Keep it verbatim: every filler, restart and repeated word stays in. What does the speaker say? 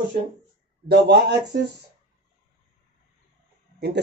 Question, the y-axis.